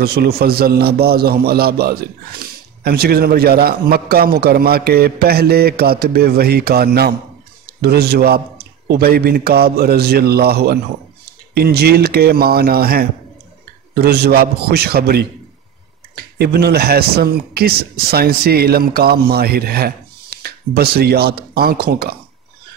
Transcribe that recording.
रसूल फ़ज़्ज़लना बाज़हुम अला Bazin. MCQ number 11, मक्का मुकर्रमा के पहले कातिब वही का नाम? दुरुस्त जवाब उबई बिन काब रज़ी अल्लाह अन्हु। इंजील के माना हैं? दुरुस्त जवाब खुशखबरी। इब्नुल हैसम किस साइंसी इल्म का माहिर है? बसरियात, आँखों का।